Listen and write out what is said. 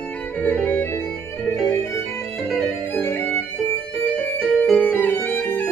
(no speech)